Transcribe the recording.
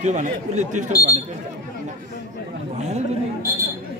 त्यो भने उसले त्यस्तो भनेपछि।